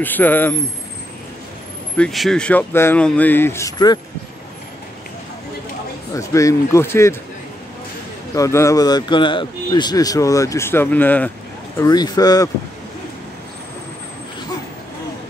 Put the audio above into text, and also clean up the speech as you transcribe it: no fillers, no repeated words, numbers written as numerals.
Big shoe shop down on the strip has been gutted. So I don't know whether they've gone out of business or they're just having a refurb.